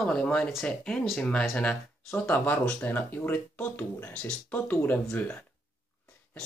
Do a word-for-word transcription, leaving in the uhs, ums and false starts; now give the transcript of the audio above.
Paavali mainitsee ensimmäisenä sotavarusteena juuri totuuden, siis totuuden vyön. Ja